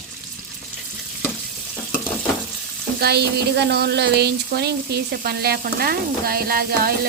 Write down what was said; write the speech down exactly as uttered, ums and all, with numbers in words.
ఇంకా ఈ విడిగా నూనెలో వేయించుకొని ఇంక తీసే పని లేకుండా ఇంకా ఇలాగే ఆయిల్లో.